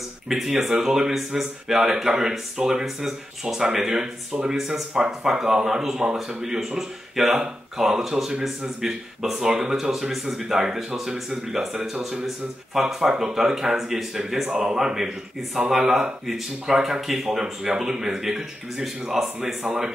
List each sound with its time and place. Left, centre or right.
0.3 s speech: centre